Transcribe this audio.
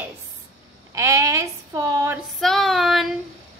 S. S for sun.